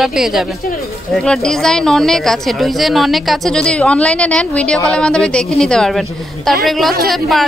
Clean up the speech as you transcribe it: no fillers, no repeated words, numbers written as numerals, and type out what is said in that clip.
পেয়ে যাবেন। এগুলো ডিজাইন অনেক আছে, ডিজাইন অনেক আছে। যদি অনলাইনে নেন ভিডিও কলের মাধ্যমে দেখে নিতে পারবেন। তারপর এগুলো হচ্ছে।